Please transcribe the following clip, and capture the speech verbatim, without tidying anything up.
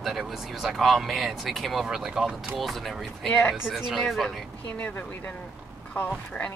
That it was, he was like, oh man, so he came over with like all the tools and everything. it was, it was Yeah, because he knew really funny. that he knew that we didn't call for any.